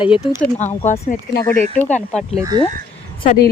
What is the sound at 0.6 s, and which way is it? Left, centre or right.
Speech, left.